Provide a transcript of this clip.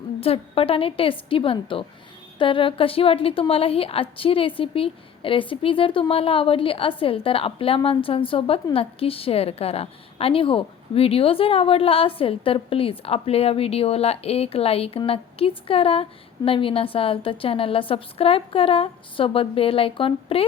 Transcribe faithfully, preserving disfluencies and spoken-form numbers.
झटपट आणि टेस्टी बनतो. तर कशी वाटली तुम्हाला ही आजची रेसिपी? रेसिपी जर तुम्हाला आवडली असेल तर आपल्या माणसांसोबत नक्कीच शेअर करा. आणि हो, व्हिडिओ जर आवडला असेल तर प्लीज आपल्या या व्हिडिओला एक लाईक नक्कीच करा. नवीन असाल तर चॅनलला सबस्क्राईब करा, सोबत bell icon press.